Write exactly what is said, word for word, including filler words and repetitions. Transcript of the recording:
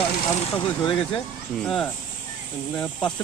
আম সবগুলো ঝরে গেছে। হ্যাঁ, পাশে।